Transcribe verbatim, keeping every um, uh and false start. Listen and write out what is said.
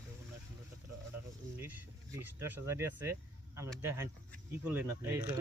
পনেরো, ষোলো, সতেরো, আঠারো, উনিশ, বিশ, দশ হাজারই আছে। আমরা দেখান। কি করলেন আপনি? এই।